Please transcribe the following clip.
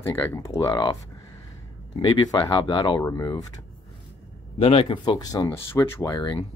I think I can pull that off. Maybe if I have that all removed, then I can focus on the switch wiring.